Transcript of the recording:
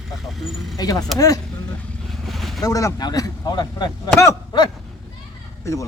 এই যে 500। এটা উড়ালাম। না, উঠেন। এই যে বল।